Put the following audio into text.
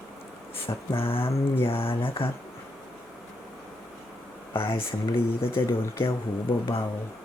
ซับน้ำยานะครับ ปลายสำลีก็จะโดนแก้วหูเบาๆ